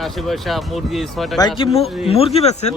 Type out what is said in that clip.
80 পয়সা, মুরগি 6 টাকা। ভাই কি মুরগি বেচছেন?